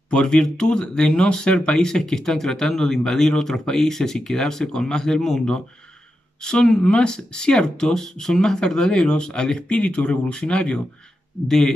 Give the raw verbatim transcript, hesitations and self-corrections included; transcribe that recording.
Por virtud de no ser países que están tratando de invadir otros países y quedarse con más del mundo, son más ciertos, son más verdaderos al espíritu revolucionario de.